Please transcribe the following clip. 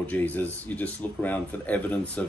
Jesus. You just look around for the evidence of